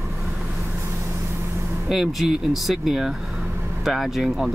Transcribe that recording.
AMG insignia badging on the